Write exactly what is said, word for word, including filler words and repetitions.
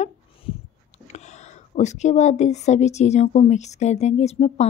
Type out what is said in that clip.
उसके बाद इस सभी चीज़ों को मिक्स कर देंगे। इसमें पानी।